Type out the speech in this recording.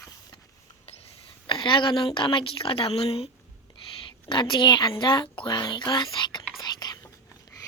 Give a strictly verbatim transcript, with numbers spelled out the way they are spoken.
날아가던 까마귀가 나뭇가지에 앉아 고양이가 살금살금.